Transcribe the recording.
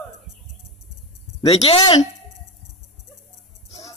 ¿De quién?